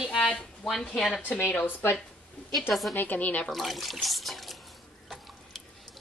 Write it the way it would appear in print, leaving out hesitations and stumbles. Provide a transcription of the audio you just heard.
Add 1 can of tomatoes, but it doesn't make any, never mind. Just.